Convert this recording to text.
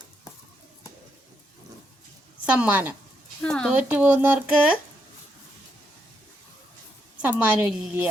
സമ്മാനം. തോറ്റു പോകുന്നവർക്ക് സമ്മാനം ഇല്ല.